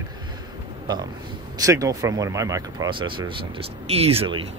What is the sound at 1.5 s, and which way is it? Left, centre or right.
Speech, centre.